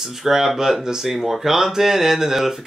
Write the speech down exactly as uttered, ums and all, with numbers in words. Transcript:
Subscribe button to see more content and the notification.